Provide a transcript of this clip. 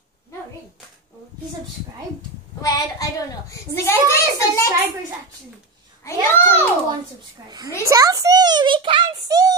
No, really. He subscribed? Wait, I don't know. We have subscribers actually. I know. 21 subscribers. Chelsea, we can't see.